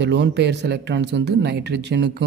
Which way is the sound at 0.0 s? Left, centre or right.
Right.